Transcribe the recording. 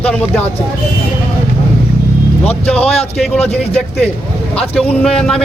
তার মধ্যে আছে। লজ্জা হয় আজকে এইগুলো জিনিস দেখতে। আজকে উন্নয়ন নামে।